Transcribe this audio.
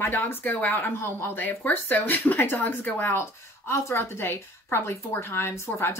My dogs go out. I'm home all day, of course, so my dogs go out all throughout the day, probably 4 or 5